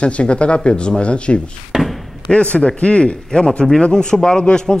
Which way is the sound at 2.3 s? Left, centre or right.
Left.